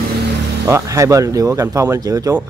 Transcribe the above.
Đó, hai bên đều có cành phong anh chị cô chú.